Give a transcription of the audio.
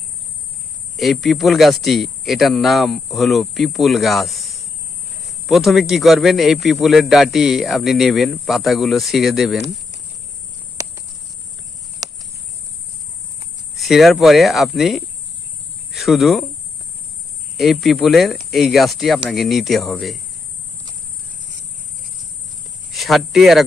এই পিপুল গাছটি, এটার নাম হলো পিপুল গাছ। প্রথমে কি করবেন, এই পিপুলের ডাঁটি আপনি নেবেন, পাতাগুলো ছিঁড়ে দেবেন। ছিঁড়ার পরে আপনি শুধু এই পিপুলের এই গাছটি আপনাকে নিতে হবে। 7টি।